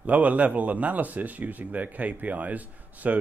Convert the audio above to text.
Lower level analysis using their KPIs so